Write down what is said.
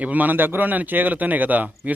ఇప్పుడు మనం దగ్గర ఉండి చేయగలుగుతానే కదా. మీరు.